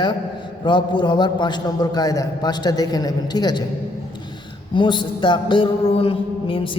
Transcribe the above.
র পুর হবার 5 নম্বর কায়দা, 5টা দেখে নেবেন, ঠিক আছে। মুস্তাকিরুন, মিম।